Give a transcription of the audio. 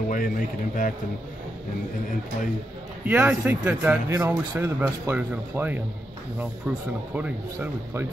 Away and make an impact and play. Yeah, I think that you know, we say the best player is going to play, and you know, proof's in the pudding. We said we played.